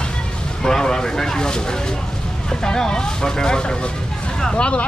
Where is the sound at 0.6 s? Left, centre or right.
Centre.